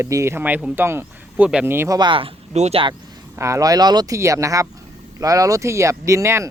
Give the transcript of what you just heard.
ดีทำไมผมต้องพูดแบบนี้ เพราะว่าดูจากรอยล้อรถที่เหยียบนะครับ รอยล้อรถที่เหยียบดินแน่น